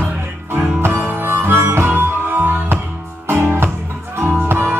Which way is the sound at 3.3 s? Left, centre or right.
Right.